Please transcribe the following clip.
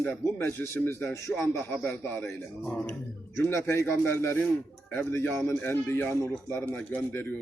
De bu meclisimizden şu anda haberdar eyle. Amin. Cümle peygamberlerin, evliyanın, enbiyanın ruhlarına gönderiyoruz.